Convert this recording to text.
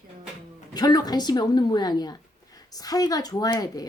별로 관심이 없는 모양이야. 사이가 좋아야 돼요.